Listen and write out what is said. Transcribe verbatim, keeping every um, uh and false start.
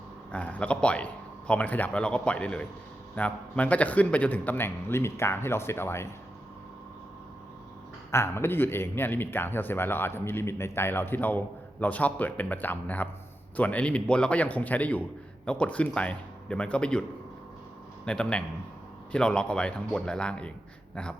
อ่าแล้วก็ปล่อย พอมันขยับแล้วเราก็ปล่อยได้เลยนะครับ มันก็จะขึ้นไปจนถึงตำแหน่ง limit กลางที่เราเซตเอาไว้ อ่า มันก็จะหยุดเองเนี่ย limit กลางที่เราเซตไว้เราอาจจะมี limit ในใจเราที่เราเราชอบเปิดเป็นประจำนะครับ ส่วนไอ้ limit บนเราก็ยังคงใช้ได้อยู่ แล้วกดขึ้นไป เดี๋ยวมันก็ไปหยุด ในตำแหน่งที่เราล็อกเอาไว้ทั้งบนและล่างเองนะครับ